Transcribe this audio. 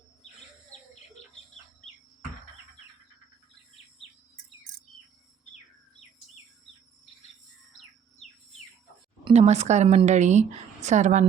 नमस्कार मंडळी, सर्वांना.